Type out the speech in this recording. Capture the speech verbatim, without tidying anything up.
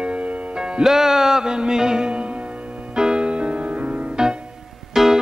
Loving me.